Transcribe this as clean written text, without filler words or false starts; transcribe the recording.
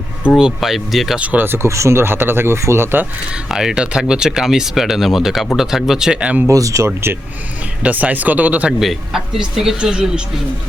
পুরো পাইপ দিয়ে কাজ করা আছে, খুব সুন্দর। হাতাটা থাকবে ফুল হাতা। আর এটা থাকবে হচ্ছে কামিজ প্যাটার্নের মধ্যে। কাপড়টা থাকবে হচ্ছে অ্যাম্বোস জর্জেট। এটা সাইজ কত কত থাকবে? 38 থেকে 44 পর্যন্ত।